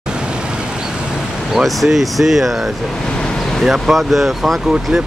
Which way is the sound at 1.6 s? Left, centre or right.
Centre.